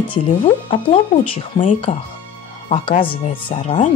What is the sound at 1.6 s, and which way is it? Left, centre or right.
Speech, centre.